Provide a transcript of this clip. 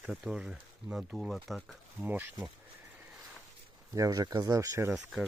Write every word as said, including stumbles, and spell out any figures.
Це теж надула так мощно. Я вже казав, ще раз кажу.